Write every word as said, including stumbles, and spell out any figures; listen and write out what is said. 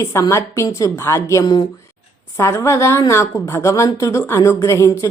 సమర్పించు భాగ్యము సర్వదా నాకు భగవంతుడు అనుగ్రహించు.